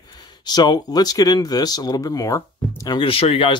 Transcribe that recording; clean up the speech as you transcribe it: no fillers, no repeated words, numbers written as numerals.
So let's get into this a little bit more, and I'm going to show you guys.